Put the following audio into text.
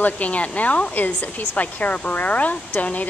Looking at now is a piece by Cara Barrera, donated.